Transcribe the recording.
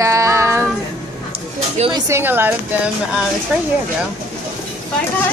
You'll be seeing a lot of them. It's right here, girl. Bye, guys.